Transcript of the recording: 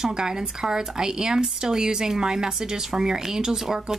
Guidance cards. I am still using my Messages from Your Angels Oracle.